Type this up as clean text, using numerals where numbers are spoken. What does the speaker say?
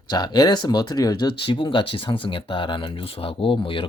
자, LS 머티리얼즈 지분 가치 상승했다라는 뉴스하고 뭐 여러